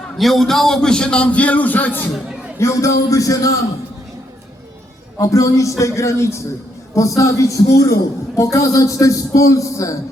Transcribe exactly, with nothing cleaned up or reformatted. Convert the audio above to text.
Nie udałoby się nam wielu rzeczy. Nie udałoby się nam obronić tej granicy, postawić muru, pokazać też w Polsce.